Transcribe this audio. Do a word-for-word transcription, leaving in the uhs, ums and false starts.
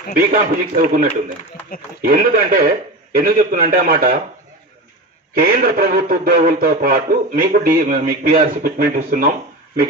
BCom physics చదువుకున్నట్టుంది. ఎందుకంటే ఎందుకు చెప్తున్నా అంటే అన్నమాట, కేంద్ర ప్రభుత్వ ఉద్యోగులతో పాటు మీకు డి మీకు పిఆర్సీ ఫిట్మెంట్ ఇస్తున్నాం, మీకు.